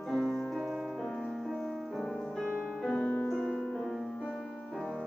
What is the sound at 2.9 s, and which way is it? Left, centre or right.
Music, left.